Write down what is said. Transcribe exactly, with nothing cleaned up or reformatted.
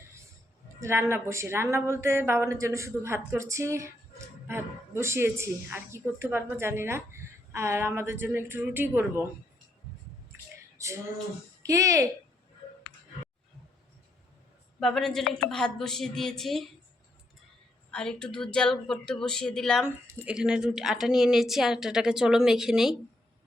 রান্না বসি, রান্না বলতে বাবানের জন্য শুধু ভাত করছি, ভাত বসিয়েছি, আর কি করতে পারবো জানি না। আর আমাদের জন্য একটু রুটি করব। কি বাবানের জন্য একটু ভাত বসিয়ে দিয়েছি, আর একটু দুধ জাল করতে বসিয়ে দিলাম। এখানে রুটি আটা নিয়ে নিয়েছি, আটাটাকে চলো মেখে নেই।